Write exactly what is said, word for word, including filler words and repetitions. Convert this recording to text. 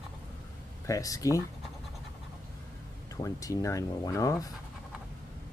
Pesky. twenty-nine, we're one off.